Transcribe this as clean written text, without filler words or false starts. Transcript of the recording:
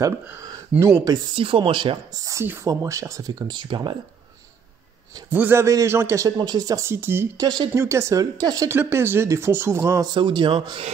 Nous, on paie 6 fois moins cher. 6 fois moins cher, ça fait comme super mal. Vous avez les gens qui achètent Manchester City, qui achètent Newcastle, qui achètent le PSG, des fonds souverains saoudiens.